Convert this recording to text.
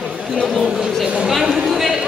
Tous nos bons vous accompagnent. Vous pouvez